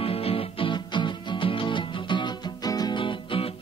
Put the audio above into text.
(no speech)